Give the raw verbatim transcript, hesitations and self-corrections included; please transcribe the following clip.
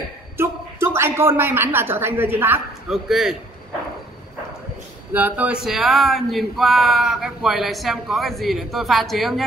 Chúc chúc anh Côn may mắn và trở thành người chiến thắng. Ok. Giờ tôi sẽ nhìn qua cái quầy này xem có cái gì để tôi pha chế không nhé.